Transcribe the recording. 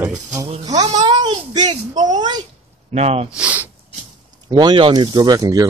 Come on, big boy. No. One of y'all need to go back and get